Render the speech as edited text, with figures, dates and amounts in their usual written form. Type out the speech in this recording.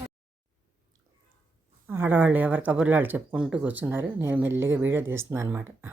ఆడవాళ్ళు ఎవరి కబుర్లు వాళ్ళు చెప్పుకుంటూ కూర్చున్నారు. నేను మెల్లిగా వీడియో తీస్తున్నాను అనమాట.